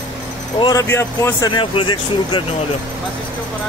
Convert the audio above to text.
और अभी आप कौन सा नया प्रोजेक्ट शुरू करने वाले हो? बस इसके ऊपर।